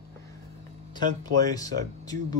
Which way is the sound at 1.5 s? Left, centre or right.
Centre.